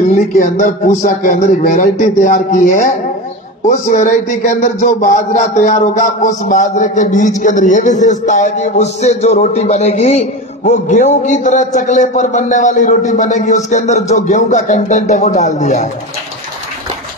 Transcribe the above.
दिल्ली के अंदर पूसा के अंदर एक वैरायटी तैयार की है। उस वैरायटी के अंदर जो बाजरा तैयार होगा उस बाजरे के बीज के अंदर यह विशेषता है कि उससे जो रोटी बनेगी वो गेहूं की तरह चकले पर बनने वाली रोटी बनेगी। उसके अंदर जो गेहूं का कंटेंट है वो डाल दिया है।